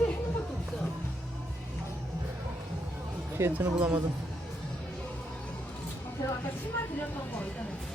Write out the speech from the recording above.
Fiyatını bulamadım.